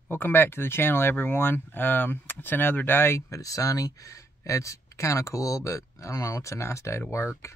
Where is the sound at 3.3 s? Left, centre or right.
Left.